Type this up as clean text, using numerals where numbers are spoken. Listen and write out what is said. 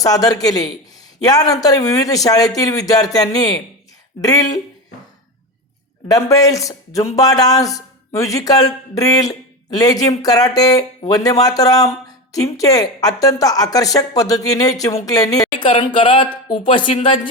सादर केले. यानंतर विविध शाळेतील विद्यार्थ्यांनी drill, dumbbells, Zumba dance, musical drill, lezim karate, Vande Mataram थीमचे अत्यंत आकर्षक पद्धतीने चिमुकल्यांनी करण करत उपस्थितांची.